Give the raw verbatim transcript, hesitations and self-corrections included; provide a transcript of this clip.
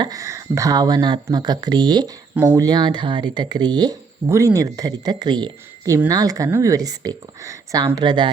ಭಾವನಾತ್ಮಕ ಕ್ರಿಯೆ, ಮೌಲ್ಯಾಧಾರಿತ ಕ್ರಿಯೆ, ಗುರಿ ನಿರ್ಧರಿತ ಕ್ರಿಯೆ, ಈ ನಾಲ್ಕನ್ನು ವಿವರಿಸಬೇಕು. ಸಾಂಪ್ರದಾಯಿಕ.